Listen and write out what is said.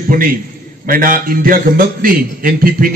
Maina India gimikni NPP-ni.